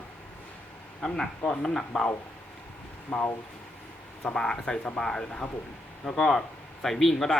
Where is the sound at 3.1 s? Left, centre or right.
Left; by 7.4 s centre.